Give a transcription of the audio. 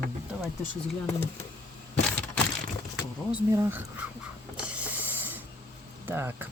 Давайте щось глянемо по розмірах. Так.